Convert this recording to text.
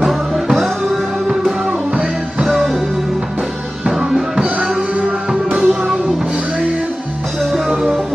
On the cover of the Rolling Stone. On the cover of the Rolling Stone.